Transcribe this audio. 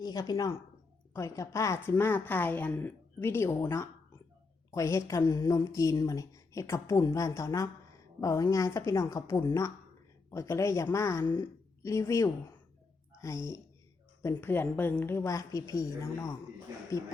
ดีค่ะพี่น้อง ข่อยกับป้าสิมาถ่ายอันวิดีโอเนาะ ข่อยเฮ็ดขนมจีนมื้อนี้เฮ็ดข้าวปุ้นว่าซั่นเถาะเนาะบอกง่ายๆซะพี่น้องข้าวปุ้นเนาะ ข่อยก็เลยอยากมาอันรีวิว ให้ เพื่อนๆเบิ่งหรือว่าพี่ๆน้องๆพี่